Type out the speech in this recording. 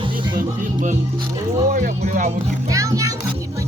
ซิมเบิ่ง ซิมเบิ่ง โอ้ย ยังบ่ได้ว่าบ่กิน เงาเงากินบ่